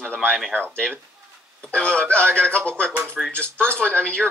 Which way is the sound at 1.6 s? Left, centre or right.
Left.